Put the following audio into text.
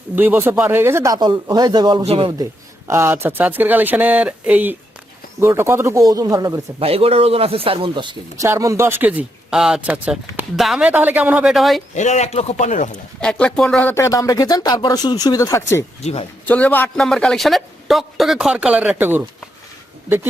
2 বছর পার হয়ে গেছে, দাঁতল হয়ে যাবে অল্প সময়ের মধ্যে। আচ্ছা আচ্ছা, আজকের কালেকশনের এই গরুটা কতটুকু ওজন ধারণা করেছেন? ভাই, এগোটার ওজন আছে 4 মণ 10 কেজি। 4 মণ 10 কেজি। আচ্ছা আচ্ছা, দামে তাহলে কেমন হবে এটা ভাই? এটার 1,15,000। 1,15,000 টাকা দাম রেখেছেন, তারপরে সুযোগ সুবিধা থাকছে। জি ভাই। চলে যাবো 8 নাম্বার কালেকশনে, টকটকে খড় কালারের একটা গরু দেখতে।